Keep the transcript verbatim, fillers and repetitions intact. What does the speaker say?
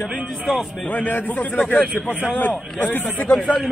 Il y avait une distance, mais. Ouais, mais la distance, c'est laquelle? C'est pas cinq mètres. Parce que si c'est comme ça, les